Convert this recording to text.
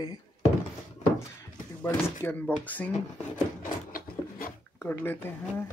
एक बार इसकी अनबॉक्सिंग कर लेते हैं।